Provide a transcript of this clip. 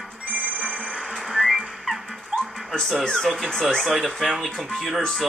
Or so can side the family computer, so.